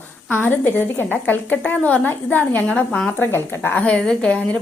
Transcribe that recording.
ആരും തെറ്റിദ്ധരിക്കണ്ട, കൽക്കട്ട എന്ന് പറഞ്ഞാൽ ഇതാണ് ഞങ്ങളുടെ മാത്രം കൽക്കട്ട. അതായത്.